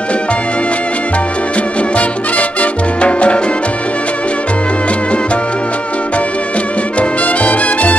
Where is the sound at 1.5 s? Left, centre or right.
Left.